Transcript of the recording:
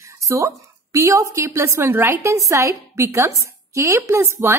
So P of k plus 1 right hand side becomes k plus 1.